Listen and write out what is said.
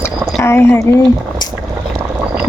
আয় হায় রে।